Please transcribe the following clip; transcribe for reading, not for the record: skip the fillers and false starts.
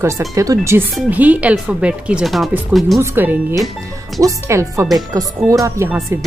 कर सकते हैं। तो जिस भी अल्फ़ाबेट की जगह आप इसको यूज करेंगे उस अल्फ़ाबेट का स्कोर आप यहाँ से।